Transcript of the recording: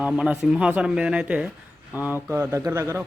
మన సింహాసనం మీదనైతే ఒక దగ్గర దగ్గర.